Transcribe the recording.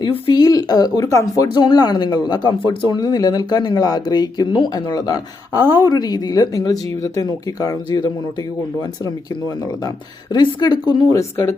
You feel ഒരു comfort സോണിലാണ് നിങ്ങളുള്ളത്. ആ comfort സോണിൽ നിലനിൽക്കാൻ നിങ്ങൾ ആഗ്രഹിക്കുന്നു എന്നുള്ളതാണ്. ആ ഒരു രീതിയിൽ നിങ്ങൾ ജീവിതത്തെ നോക്കി കാണും, ജീവിതം മുന്നോട്ടേക്ക് കൊണ്ടുപോകാൻ ശ്രമിക്കുന്നു എന്നുള്ളതാണ്. റിസ്ക് എടുക്കുന്നു, റിസ്ക്.